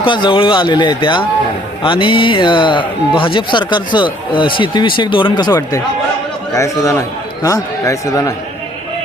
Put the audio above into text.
जवळ आलेल्या आहेत त्या आणि भाजप सरकारचं शेतीविषयक धोरण कसं वाटतंय? काय सुद्धा नाही. हां. काय सुद्धा नाही.